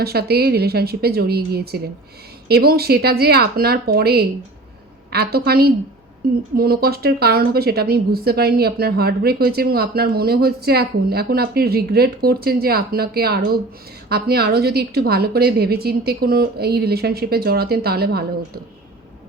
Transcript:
সাথে রিলেশনশিপে জড়িয়ে গিয়েছিলেন এবং সেটা যে আপনার পরে এতখানি মনোকষ্টের কারণ হবে সেটা আপনি বুঝতে পারেননি। আপনার হার্ট ব্রেক হয়েছে এবং আপনার মনে হচ্ছে এখন এখন আপনি রিগ্রেট করছেন যে আপনি আরও যদি একটু ভালো করে ভেবেচিন্তে কোনো এই রিলেশনশিপে জড়াতেন তাহলে ভালো হতো।